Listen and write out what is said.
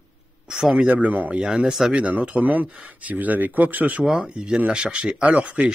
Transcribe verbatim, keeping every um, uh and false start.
formidablement. Il y a un S A V d'un autre monde. Si vous avez quoi que ce soit, ils viennent la chercher à leurs frais.